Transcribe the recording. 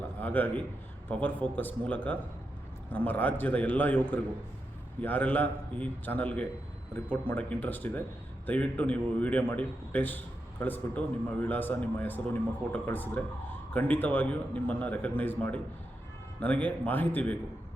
ಹಾಗಾಗಿ power focus ಮೂಲಕ ನಮ್ಮ ರಾಜ್ಯದ ಎಲ್ಲ ಯುವಕರಿಗೂ, ಯಾರೆಲ್ಲ ಈ ಚಾನಲ್ಗೆ ರಿಪೋರ್ಟ್ ಮಾಡೋಕ್ಕೆ ಇಂಟ್ರೆಸ್ಟ್ ಇದೆ, ದಯವಿಟ್ಟು ನೀವು ವೀಡಿಯೋ ಮಾಡಿ ಫುಟೇಜ್ ಕಳಿಸ್ಬಿಟ್ಟು ನಿಮ್ಮ ವಿಳಾಸ, ನಿಮ್ಮ ಹೆಸರು, ನಿಮ್ಮ ಫೋಟೋ ಕಳಿಸಿದ್ರೆ ಖಂಡಿತವಾಗಿಯೂ ನಿಮ್ಮನ್ನು ರೆಕಗ್ನೈಸ್ ಮಾಡಿ. ನನಗೆ ಮಾಹಿತಿ ಬೇಕು.